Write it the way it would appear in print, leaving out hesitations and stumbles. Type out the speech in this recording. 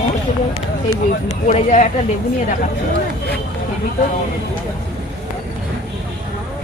এই পড়ে যাওয়া একটা লেবু নিয়ে দেখাচ্ছে। হেবি তো।